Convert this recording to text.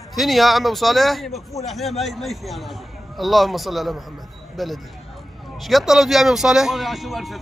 ثني يا عم أبو صالح؟ مكفول إحنا ما يفي. اللهم صل على محمد. بلدي. إيش قد طلبت يا عم أبو صالح؟